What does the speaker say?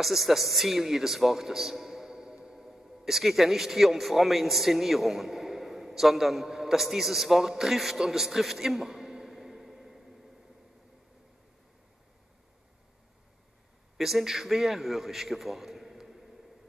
Das ist das Ziel jedes Wortes. Es geht ja nicht hier um fromme Inszenierungen, sondern dass dieses Wort trifft und es trifft immer. Wir sind schwerhörig geworden.